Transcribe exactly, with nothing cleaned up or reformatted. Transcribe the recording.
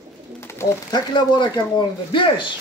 Hop, takla bor ekan qo'lida. besh.